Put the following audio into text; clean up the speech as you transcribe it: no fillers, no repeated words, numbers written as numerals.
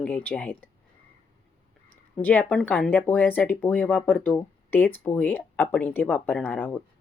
घ्यायचे आहेत. जे आपण कांद्या पोह्यासाठी पोहे वापरतो तेच पोहे आपण इथे वापरणार आहोत.